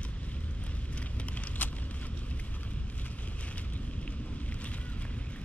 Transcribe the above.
(no speech)